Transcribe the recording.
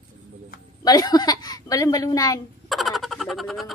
Balon-balunan. Balon-balunan.